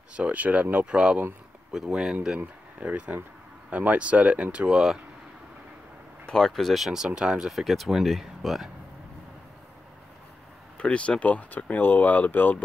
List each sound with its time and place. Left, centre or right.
0.1 s speech: centre
6.2 s speech: centre
10.8 s speech: centre